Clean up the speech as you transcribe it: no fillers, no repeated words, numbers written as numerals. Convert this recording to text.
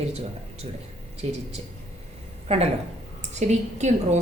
ചെരിച്ച് വെക്കാം, ഇച്ചിരി ചെരിച്ച് കണ്ടല്ലോ, ശരിക്കും ക്രോസ്.